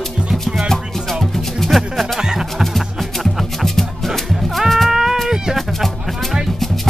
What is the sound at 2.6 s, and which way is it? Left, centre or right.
Music, centre.